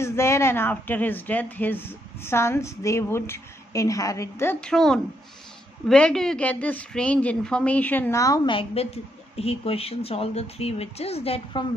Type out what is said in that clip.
There, and after his death, his sons, they would inherit the throne. Where do you get this strange information now? Macbeth, he questions all the three witches that from